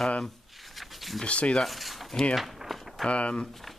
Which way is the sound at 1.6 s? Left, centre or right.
Centre.